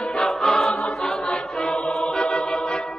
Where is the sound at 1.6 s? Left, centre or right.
Centre.